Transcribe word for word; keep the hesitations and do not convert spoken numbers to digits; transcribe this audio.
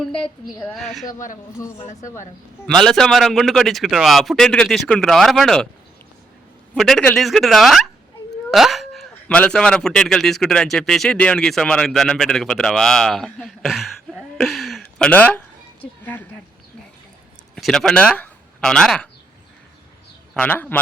గుండె అవుతుంది కదా సోమవారం, మళ్ళీ సోమవారం. మళ్ళీ సోమవారం గుండు కొట్టించుకుంటున్నావా? పుట్టెంటుకలు తీసుకుంటున్నావా రా పండు? పుట్టెంటుకలు తీసుకుంటున్నావా? ఆ? మళ్ళీ సోమవారం పుట్టెంటుకలు తీసుకుంటున్నా అని చెప్పేసి దేవునికి సోమవారం దండం పెట్టడానికి పోతున్నావా పండు? చిన్న పండు, అవునారా? అవునా?